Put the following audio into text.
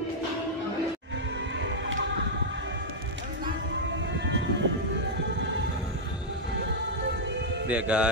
Ini ya guys.